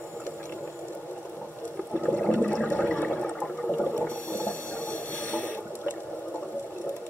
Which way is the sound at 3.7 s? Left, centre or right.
Left.